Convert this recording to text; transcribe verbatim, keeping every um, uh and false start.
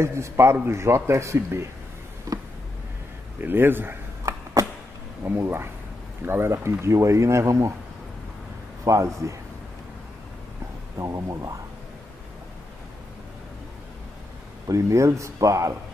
Disparo do J S B. Beleza? Vamos lá. A galera pediu aí, né? Vamos fazer. Então vamos lá. Primeiro disparo.